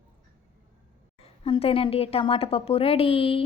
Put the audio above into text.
అంతేనండి, టమాటా పప్పు రెడీ.